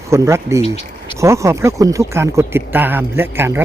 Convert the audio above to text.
คนรักดี ขอขอบพระคุณทุกการกดติดตามและการรับ